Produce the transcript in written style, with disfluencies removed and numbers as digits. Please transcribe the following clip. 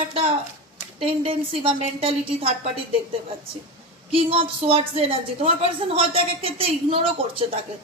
একটা টেন্ডেন্সি বা mentality third পার্টির দেখতে পাচ্ছি। King of swords energy, তোমার পার্সন হয়তো এক এক ক্ষেত্রে ইগনোরও করছে তাকে।